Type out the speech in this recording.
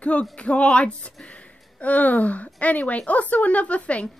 Good God. Ugh. Anyway, also another thing.